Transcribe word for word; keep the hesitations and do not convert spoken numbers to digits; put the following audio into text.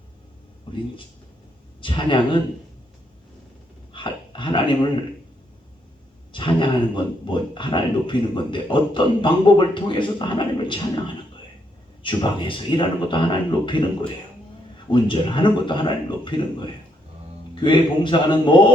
우린 찬양은 하, 하나님을 찬양하는 건 뭐 하나님을 높이는 건데 어떤 방법을 통해서도 하나님을 찬양하는 거예요. 주방에서 일하는 것도 하나님 높이는 거예요. 운전하는 것도 하나님 높이는 거예요. 교회 봉사하는 모든.